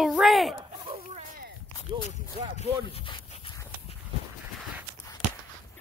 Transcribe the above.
A rat! Yo, it's a rat running.